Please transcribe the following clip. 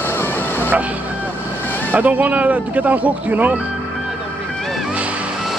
I don't want to get unhooked, you know. I don't think so.